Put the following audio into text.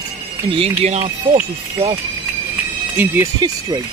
In the Indian Armed Forces for India's history.